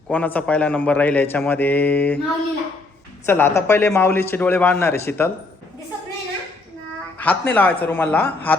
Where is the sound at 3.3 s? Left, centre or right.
Centre.